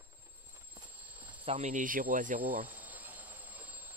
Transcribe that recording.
Ça remet les gyros à zéro. Hein.